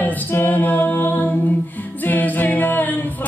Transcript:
An sie singen.